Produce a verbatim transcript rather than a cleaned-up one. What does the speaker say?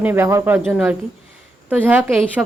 ব্যবহার করার জন্য আর কি। তো যাই হোক, এইসব।